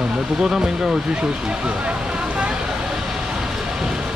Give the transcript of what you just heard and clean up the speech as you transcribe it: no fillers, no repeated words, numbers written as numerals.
不过他们应该会去休息一下。